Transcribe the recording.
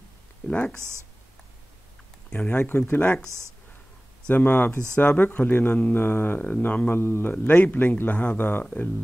ال X، يعني هاي قيمة ال X زي ما في السابق. خلينا نعمل labeling لهذا.